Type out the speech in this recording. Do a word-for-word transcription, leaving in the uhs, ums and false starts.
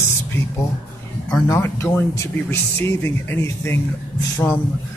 People are not going to be receiving anything from.